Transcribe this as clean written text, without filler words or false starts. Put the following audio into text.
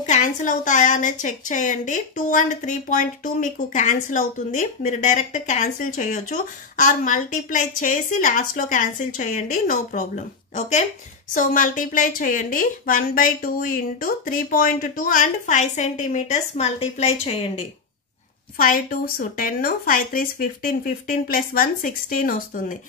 Cancel అవుతాయా అనేది check చేయండి. 2 అండ్ 3.2 మీకు క్యాన్సిల్ అవుతుంది. మీరు డైరెక్ట్ క్యాన్సిల్ చేయొచ్చు, ఆర్ మల్టిప్లై చేసి లాస్ట్లో క్యాన్సిల్ చేయండి, no problem. Okay, so multiply చేయండి. 1/2 into 3.2 and 5 centimeters multiply చేయండి. 5 2s 10, 5 3s 15, 15 plus 1 16 వస్తుంది.